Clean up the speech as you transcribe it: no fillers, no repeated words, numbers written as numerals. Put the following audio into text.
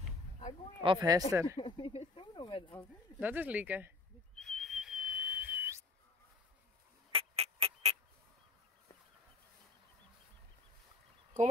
Of Hester. Wie bist do no wer dan? Dat is Lieke.